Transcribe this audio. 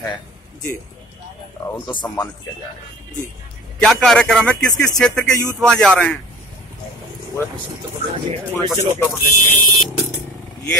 हैं जी, उनको सम्मानित किया जाएगा। जी, क्या कार्यक्रम है, किस किस क्षेत्र के यूथ वहाँ जा रहे हैं? पूरे पश्चिम उत्तर प्रदेश के। ये।